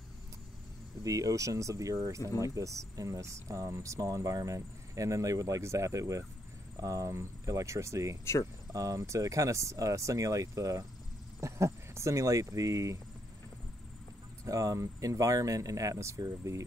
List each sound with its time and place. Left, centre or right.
1.0 s speech: right
14.4 s speech: right